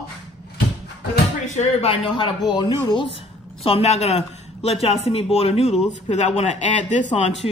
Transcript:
Because I'm pretty sure everybody know how to boil noodles. So I'm not gonna let y'all see me boil the noodles because I wanna add this on to.